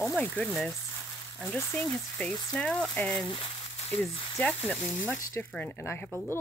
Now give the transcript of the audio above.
Oh my goodness, I'm just seeing his face now, and it is definitely much different, and I have a little